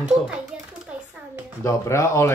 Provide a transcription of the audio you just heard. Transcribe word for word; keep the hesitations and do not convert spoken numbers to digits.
Tutaj, ja tutaj sam jest. Dobra, olej.